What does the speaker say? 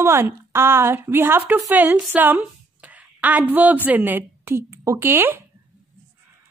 1, R. We have to fill some adverbs in it. Okay.